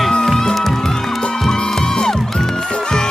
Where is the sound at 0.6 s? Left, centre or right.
Centre.